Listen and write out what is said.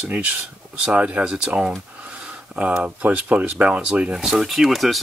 And each side has its own place to plug its balance lead in. So the key with this